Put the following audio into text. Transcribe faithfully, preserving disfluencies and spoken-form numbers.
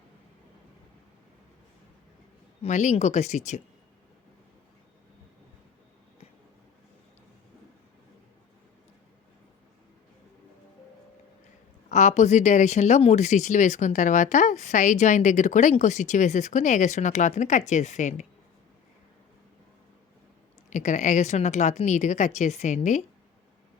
మళ్ళీ ఇంకొక stitch. Opposite డైరెక్షన్లో మూడు స్టిచ్లు వేసుకున్న తర్వాత సైడ్ జాయిన్ దగ్గర కూడా ఇంకో స్టిచ్ వేసేసుకుని ఎగస్ట్రా ఉన్న క్లాత్ని కట్ చేసేయండి. ఇక్కడ ఎగస్ట్రా ఉన్న క్లాత్ నీట్గా కట్ చేసేయండి.